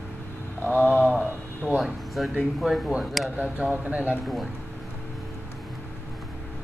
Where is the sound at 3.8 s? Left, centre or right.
Right.